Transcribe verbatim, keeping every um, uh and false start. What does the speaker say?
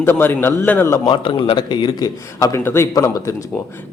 இந்த மாதிரி நல்ல நல்ல மாற்றங்கள் நடக்க இருக்கு அப்படின்றத இப்போ நம்ம தெரிஞ்சுக்குவோம்.